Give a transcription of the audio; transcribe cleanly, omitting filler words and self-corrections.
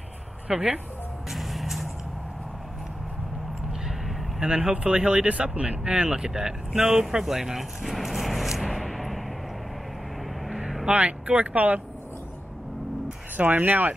Over here. And then hopefully he'll eat his supplement. And look at that. No problemo. All right, go work, Apollo. So I'm now at